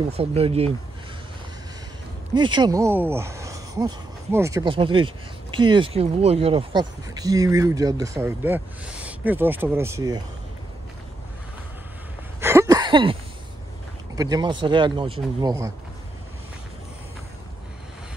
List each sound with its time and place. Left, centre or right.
0.2 s speech: centre
2.3 s speech: centre
12.4 s a sound: centre
14.1 s speech: centre